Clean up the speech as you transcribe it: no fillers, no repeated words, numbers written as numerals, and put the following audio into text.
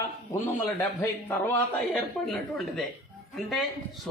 1970 తర్వాత ఏర్పడినటువంటిదే. అంటే.